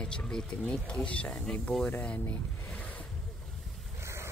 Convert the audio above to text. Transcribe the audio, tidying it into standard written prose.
Neće biti ni kiše, ni bure, ni.